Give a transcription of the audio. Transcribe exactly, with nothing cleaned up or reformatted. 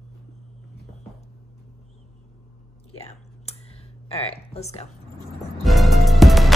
Yeah. All right, let's go.